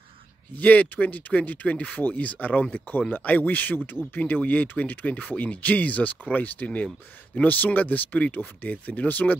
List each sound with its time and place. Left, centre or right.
0.6 s speech: left